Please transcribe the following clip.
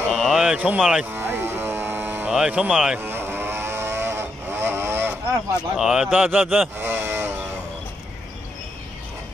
哎，冲埋嚟！哎，冲埋嚟！哎，得得得。